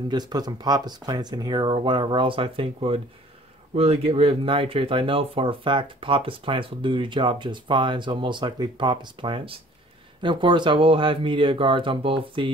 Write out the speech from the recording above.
And just put some Papa's plants in here or whatever else I think would really get rid of nitrates. I know for a fact Papa's plants will do the job just fine, so most likely Papa's plants. And of course I will have media guards on both the